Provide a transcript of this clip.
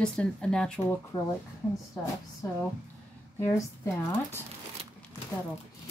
Just a natural acrylic and stuff. So there's that. Put that over